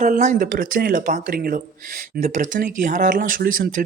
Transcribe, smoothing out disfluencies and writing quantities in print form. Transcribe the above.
யாரெல்லாம் இந்த பிரச்சனையில் பார்க்குறீங்களோ, இந்த பிரச்சனைக்கு யாரெல்லாம் சொல்யூஷன் தேடி.